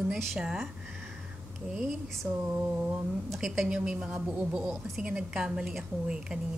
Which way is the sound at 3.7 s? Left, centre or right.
Centre.